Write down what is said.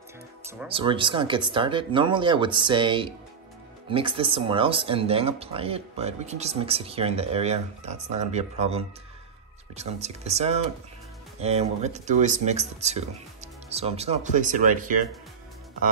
So we're just gonna get started. Normally I would say mix this somewhere else and then apply it, but we can just mix it here in the area. That's not gonna be a problem. So we're just gonna take this out, and what we're going to do is mix the two. So I'm just gonna place it right here.